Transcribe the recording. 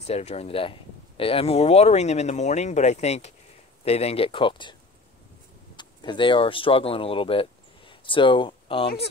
Instead of during the day. I mean, we're watering them in the morning, but I think they then get cooked because they are struggling a little bit. So